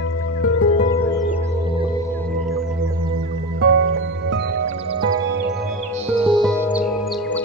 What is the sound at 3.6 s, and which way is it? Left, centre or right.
Music, right.